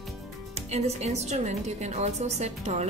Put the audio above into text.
In this instrument, you can also set tolerance.